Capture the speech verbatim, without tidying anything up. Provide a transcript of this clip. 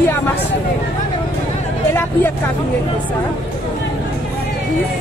A mache. E lapriyè ka vin regle sa.